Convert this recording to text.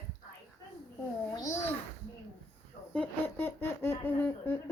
โอ้ย